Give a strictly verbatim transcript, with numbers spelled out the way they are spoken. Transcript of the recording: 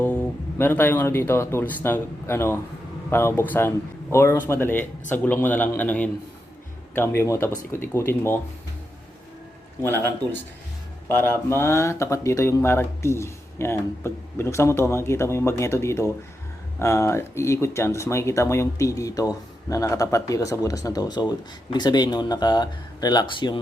Meron tayong ano dito, tools na ano, para mabuksan. Or mas madali, sa gulong mo na lang anuhin. Cambio mo, tapos ikot-ikutin mo. Kung wala kang tools. Para matapat dito yung marag T. Yan. Pag binuksan mo to, makikita mo yung magneto dito. Uh, iikot yan. Tapos makikita mo yung T dito na nakatapat dito sa butas na to. So, ibig sabihin nun, naka-relax yung